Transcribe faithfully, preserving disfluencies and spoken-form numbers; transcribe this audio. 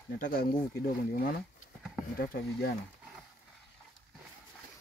Nataka nguvu kidogo, ndio maana nitafuta vijana.